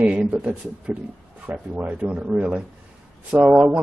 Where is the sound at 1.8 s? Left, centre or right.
Centre.